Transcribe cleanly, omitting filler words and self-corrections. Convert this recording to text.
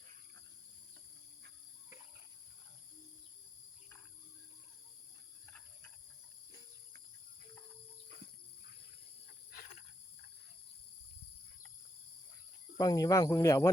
ฝั่งนี้วางเพิ่งแล้วบ่